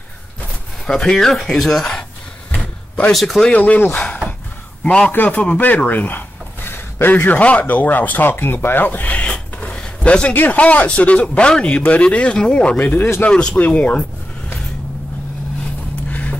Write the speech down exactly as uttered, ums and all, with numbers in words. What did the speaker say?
Up here is a basically a little mock-up of a bedroom. There's your hot door I was talking about. Doesn't get hot, so it doesn't burn you, but it is warm. It is noticeably warm.